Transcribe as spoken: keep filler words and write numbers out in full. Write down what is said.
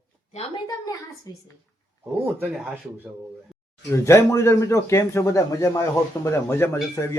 અમે તમને હાંસવી છે. હું તને હાસું છું હવે. જય મુરલીધર મિત્રો, કેમ છો બધા? મજામાં? I hope તમે બધા મજામાં જશો એવી.